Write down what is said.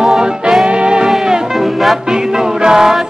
Ποτέ που να πίνω.